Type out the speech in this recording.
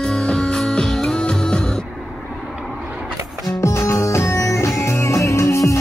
(no speech)